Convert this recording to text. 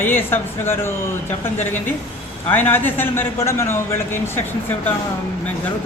IAS officer గారు చెప్పడం జరిగింది. ఆయన ఆదేశాల మేరకు కూడా మనం వీళ్ళకి ఇన్స్ట్రక్షన్స్ ఇవ్వడం మేము జరుగుతుంది.